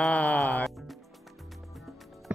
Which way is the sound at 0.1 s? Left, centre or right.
Left.